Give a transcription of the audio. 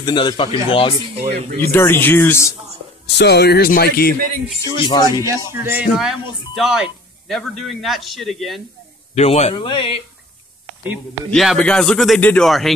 Another fucking vlog. You dirty Jews. So here's Mikey. Committing suicide yesterday, and I almost died. Never doing that shit again. Doing what? Too late. Yeah, but guys, look what they did to our hang.